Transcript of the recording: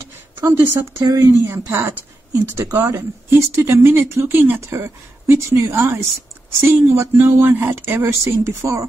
from the subterranean path into the garden. He stood a minute looking at her with new eyes, seeing what no one had ever seen before.